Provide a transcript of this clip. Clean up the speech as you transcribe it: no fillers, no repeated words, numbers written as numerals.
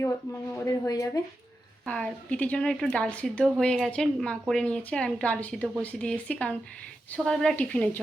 ওদের হয়ে যাবে। আর প্রীতির জন্য একটু ডাল সিদ্ধ হয়ে গেছে, মা করে নিয়েছে। আর আমি একটু আলু সিদ্ধ বসিয়ে দিয়ে এসেছি, কারণ সকালবেলা টিফিনের জন্য।